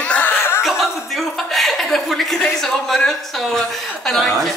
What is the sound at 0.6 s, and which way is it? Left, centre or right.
A man's voice, centre.